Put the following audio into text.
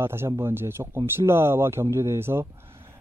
다시 한번 이제 조금 신라와 경주에 대해서.